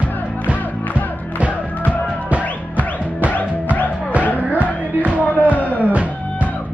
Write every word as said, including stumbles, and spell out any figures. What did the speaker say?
Rein in die Ohren!